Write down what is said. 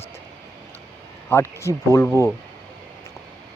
আর কি বলবো।